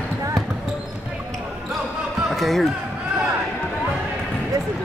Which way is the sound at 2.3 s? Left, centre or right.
Centre.